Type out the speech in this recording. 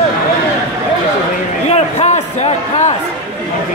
You gotta pass, Zach, pass.